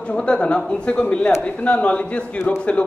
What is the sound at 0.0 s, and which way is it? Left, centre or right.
Speech, centre.